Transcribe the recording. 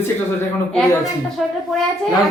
একটা সোয়েটার এখনো পরে আছি। এখন একটা সোয়েটার পরে আছে।